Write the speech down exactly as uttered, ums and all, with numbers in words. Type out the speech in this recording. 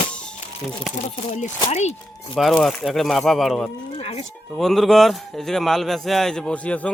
তিনশো তিরিশ। ছোট ছোট হলে শাড়ি। বারো হাত, একটা মাপা বারো হাত। হুম, আগে। তো বন্ধুর ঘর এই জায়গায় মাল বেচে, এই যে বসে আছো।